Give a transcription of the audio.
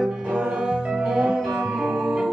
Pas mon amour.